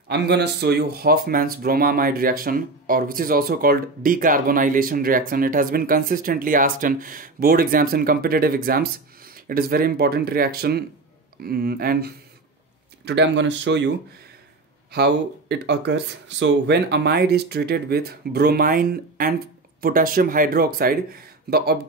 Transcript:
I'm gonna show you Hofmann's bromamide reaction, or which is also called decarbonylation reaction. It has been consistently asked in board exams and competitive exams. It is very important reaction, and today I'm gonna show you how it occurs. So when amide is treated with bromine and potassium hydroxide, the